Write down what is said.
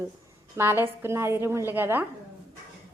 మాలేసుకున్న ఇరుముళ్ళు కదా.